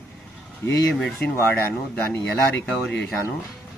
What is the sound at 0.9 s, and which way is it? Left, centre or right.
Speech, centre.